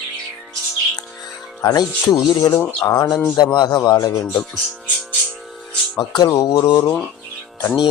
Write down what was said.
அனைத்து உயிர்களும் ஆனந்தமாக வாழ வேண்டும். மக்கள் ஒவ்வொருவரும் தண்ணீர்.